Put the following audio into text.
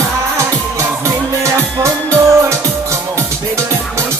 I scream it out for more. Come on. Baby, let me.